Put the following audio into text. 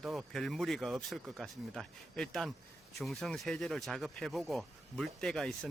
별 무리가 없을 것 같습니다. 일단 중성세제를 작업해보고 물때가 있으면.